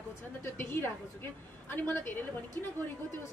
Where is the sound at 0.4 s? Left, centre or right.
Left.